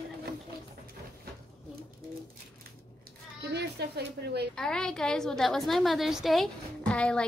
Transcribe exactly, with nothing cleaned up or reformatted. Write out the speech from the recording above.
Give me your stuff so I can put it away. Alright guys, well that was my Mother's Day. I like.